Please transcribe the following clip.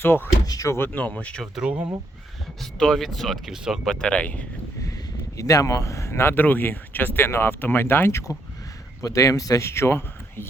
Сох що в одному, що в другому, 100% сох батареї. Йдемо на другу частину автомайданчику, подивимося, що є.